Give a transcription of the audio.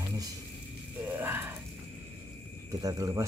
Ini kita kelepas.